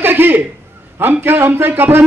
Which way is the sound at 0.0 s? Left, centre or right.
Right.